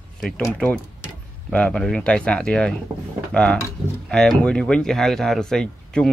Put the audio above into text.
សីទុំតូច បាទ ប៉ុន្តែរឿងតៃសាកទៀតហើយ។ បាទ ឯមួយនេះវិញគេហៅថាឫស្សីជុង។